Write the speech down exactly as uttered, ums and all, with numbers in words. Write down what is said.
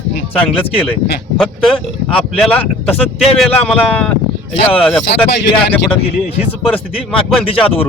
चांगलंच केलंय. फक्त आपल्याला तसं त्या वेळेला आम्हाला या पोटात गेली, साथ पाहिजे होती आणखी. अर्ध्या पोटात गेली, हीच परिस्थिती माग बंदीच्या आजवर.